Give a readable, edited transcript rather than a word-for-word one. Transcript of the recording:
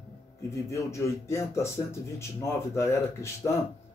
que viveu de 80 a 129 da era cristã.